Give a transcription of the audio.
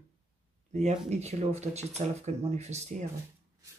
Je hebt niet geloofd dat je het zelf kunt manifesteren.